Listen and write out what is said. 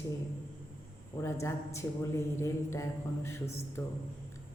ওরা যাচ্ছে বলেই রেলটা এখনও সুস্থ।